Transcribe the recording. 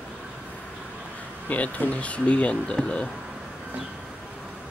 Yeah, 23 and the.